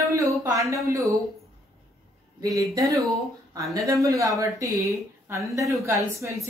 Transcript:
పాండవులు వీళ్ళిద్దరూ అన్నదమ్ములు కాబట్టి అందరూ కలిసిమెలిసి.